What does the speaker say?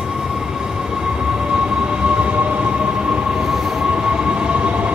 (no speech)